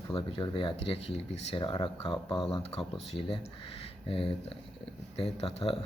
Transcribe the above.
Yapılabiliyor veya direkt bilgisayara ara bağlantı kablosu ile de data.